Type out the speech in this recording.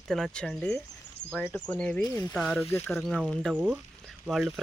తినచ్చండి. బయట కొనేవి ఇంత ఆరోగ్యకరంగా ఉండవు. వాళ్ళు.